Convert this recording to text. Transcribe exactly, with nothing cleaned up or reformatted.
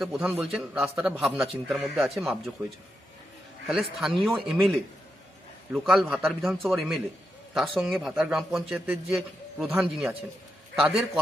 প্রধান বলছেন রাস্তাটা ভাবনা চিন্তার মধ্যে আছে, মাপজোক হয়েছে। তাহলে স্থানীয় এমএলএ, লোকাল ভাতার বিধানসভার এমএলএ, তার সঙ্গে ভাতার গ্রাম পঞ্চায়েতের যে প্রধান যিনি আছেন, তাদের।